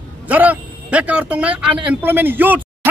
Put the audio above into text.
Jara bekar tongnai unemployment youth.